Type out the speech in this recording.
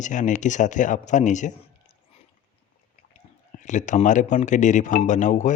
છે અને એકી સાથે આપવાની છે. એટલે તમારે પણ કંઈ ડેરી ફાર્મ બનાવવું હોય.